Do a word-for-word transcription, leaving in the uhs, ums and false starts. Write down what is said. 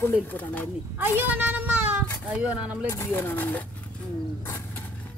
వెళ్ళిపోతాను అన్నీ. అయ్యో నానమ్మ, అయ్యో నానమ్మలే, గియ్యో నానమ్మలే.